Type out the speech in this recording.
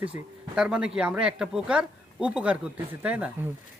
তার মানে কি আমরা একটা প্রকার উপকার করতেছি, তাই না?